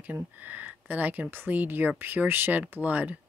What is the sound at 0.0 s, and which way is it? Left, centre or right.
Speech, right.